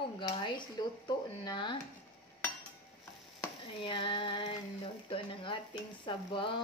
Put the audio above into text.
Guys, luto na. Ayan, luto ng ating sabaw.